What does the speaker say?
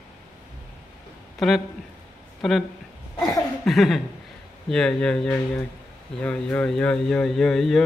Tret, tret. Yơ, yơ, yơ, yơ. Yơ, yơ, yơ, yơ, yơ, yơ.